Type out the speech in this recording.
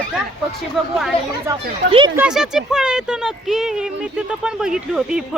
पक्षी बघू आणि मग जाऊ. ही कशाची फळ येतं नक्की? ही मी तिथं पण बघितली होती ही फळ.